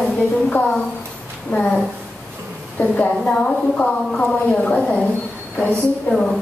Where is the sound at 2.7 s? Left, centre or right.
Left.